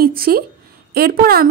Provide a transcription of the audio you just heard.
নিচ্ছি। এরপর আমি